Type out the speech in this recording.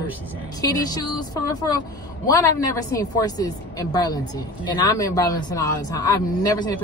Kiddie shoes, for real, for real. One, I've never seen Forces in Burlington, and I'm in Burlington all the time. I've never seen a pair.